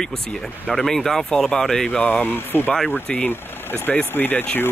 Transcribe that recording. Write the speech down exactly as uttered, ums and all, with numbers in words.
Frequency in. Now the main downfall about a um, full body routine is basically that you